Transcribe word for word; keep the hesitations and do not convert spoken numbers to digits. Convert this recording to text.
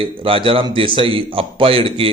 Rajaram Desai, Appa Yedke.